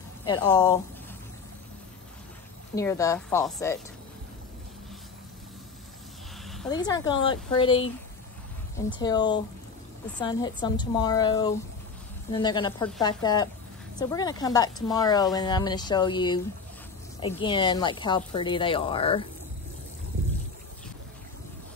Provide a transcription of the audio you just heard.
at all near the faucet. Well, these aren't gonna look pretty until the sun hits them tomorrow, and then they're gonna perk back up. So we're gonna come back tomorrow and I'm gonna show you again like how pretty they are.